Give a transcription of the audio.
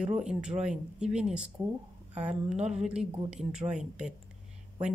Zero in drawing. Even in school, I'm not really good in drawing, but when